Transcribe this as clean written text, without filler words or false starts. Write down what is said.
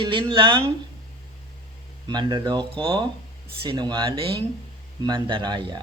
Linlang, manloloko, sinungaling, mandaraya.